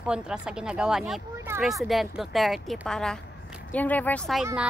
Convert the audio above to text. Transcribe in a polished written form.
Kontra sa ginagawa ni President Duterte para yung riverside na.